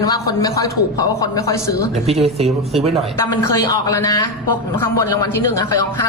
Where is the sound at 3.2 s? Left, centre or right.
Centre.